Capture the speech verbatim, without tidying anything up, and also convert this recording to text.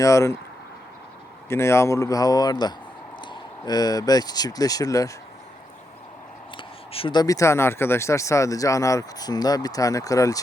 Yarın yine yağmurlu bir hava var da e, belki çiftleşirler. Şurada bir tane arkadaşlar, sadece ana arı kutusunda bir tane kraliçe.